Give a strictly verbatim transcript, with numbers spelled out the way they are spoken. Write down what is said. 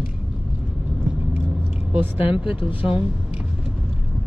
Postępy tu są.